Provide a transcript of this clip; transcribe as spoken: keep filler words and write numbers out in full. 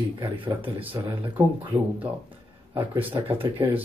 Cari fratelli e sorelle, concludo a questa catechesi.